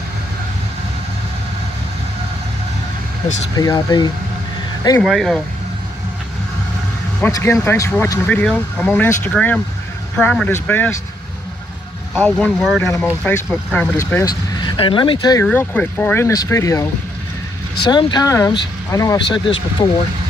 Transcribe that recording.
This is PIB. Anyway, once again, thanks for watching the video. I'm on Instagram, Primered is Best, all one word, and I'm on Facebook, Primered is Best. And let me tell you real quick before I end this video, sometimes, I know I've said this before,